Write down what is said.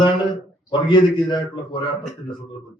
അതാണ് വർഗീയതയ്ക്കെതിരായിട്ടുള്ള പോരാട്ടത്തിന്റെ സന്ദർഭത്തിൽ.